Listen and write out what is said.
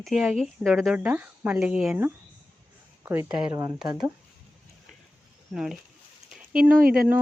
ರೀತಿಯಾಗಿ ದೊಡ್ಡ ದೊಡ್ಡ ಮಲ್ಲಿಗೆಯನ್ನು ಕೊಯ್ತಾ ಇರುವಂಥದ್ದು ನೋಡಿ. ಇನ್ನು ಇದನ್ನು.